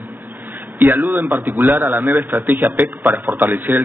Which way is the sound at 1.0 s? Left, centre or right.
Right.